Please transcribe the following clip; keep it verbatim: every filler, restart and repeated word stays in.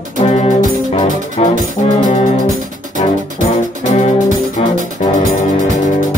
(no speech)